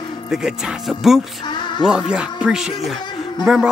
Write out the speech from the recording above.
The good times. So Boops, love ya, appreciate ya. Remember